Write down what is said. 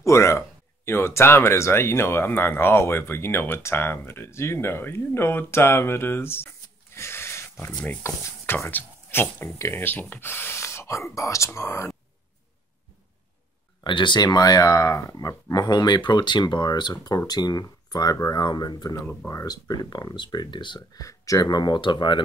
What up? You know what time it is, right? You know, I'm not in the hallway, but you know what time it is. You know what time it is. About to make all kinds of fucking games. Look, I'm Batman. I just ate my homemade protein bars, protein, fiber, almond, vanilla bars. Pretty bomb. It's pretty decent. Drank my multivitamin.